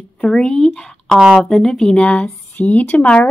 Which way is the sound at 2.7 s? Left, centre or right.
Left.